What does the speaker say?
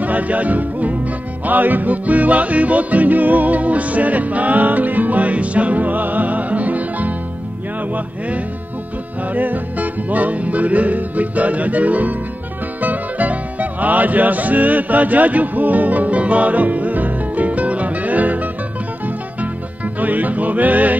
Tayayuku, ay jupuwa yvotyñu che retãme guaichagua. Ñag̃uahẽ ku pyhare mombyrýgui tajaju, ha jasy tajajuhu maro'y iporãve. Toikove.